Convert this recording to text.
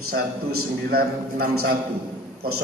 1961.